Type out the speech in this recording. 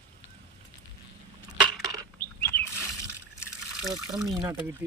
എത്ര മീനാട്ട കിട്ടി.